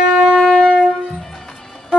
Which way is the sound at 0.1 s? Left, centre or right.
Right.